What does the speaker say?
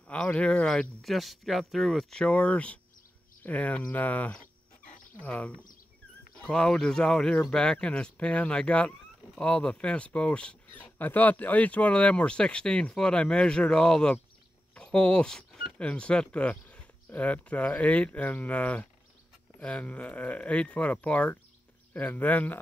Out here, I just got through with chores, and Kloud is out here back in his pen. I got all the fence posts. I thought each one of them were 16 foot. I measured all the poles and set the at 8 and 8 foot apart. And then